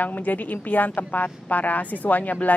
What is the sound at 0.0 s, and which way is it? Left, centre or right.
Speech, left.